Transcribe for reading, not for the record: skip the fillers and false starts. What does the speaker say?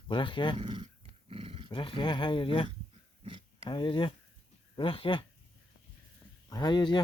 Bırak ya. Bırak ya, hayır ya. Hayır ya. Bırak ya. Hayır ya.